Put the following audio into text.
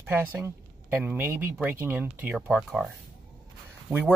Passing and maybe breaking into your parked car. We were.